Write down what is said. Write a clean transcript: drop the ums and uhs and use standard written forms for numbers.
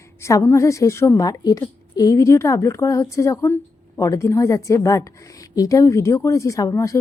শ্রাবণ মাসের শেষ সোমবার। এই ভিডিওটা আপলোড করা হচ্ছে যখন পরের দিন হয়ে যাচ্ছে, বাট এইটা আমি ভিডিও করেছি শ্রাবণ মাসের।